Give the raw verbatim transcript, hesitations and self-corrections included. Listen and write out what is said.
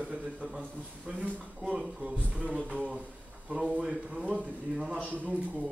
Та пан Степанюк. Коротко з приводу правової природи і, на нашу думку,